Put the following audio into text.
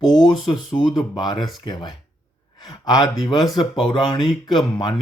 પોષ સુદ બારસ કહેવાય. આ દિવસ પૌરાણિક.